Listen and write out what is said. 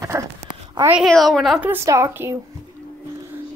Alright, Halo, we're not gonna stalk you.